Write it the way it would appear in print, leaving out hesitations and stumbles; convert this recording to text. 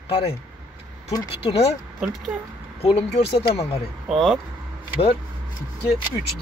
Qarang. Pul putuni Pul butun. Qo'lim ko'rsataman, qarang. Hop. 1 2 3.